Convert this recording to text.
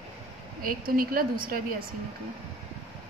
एक तो निकला, दूसरा भी ऐसे ही निकला।